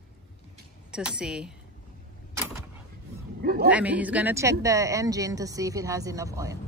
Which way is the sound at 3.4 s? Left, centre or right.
Right.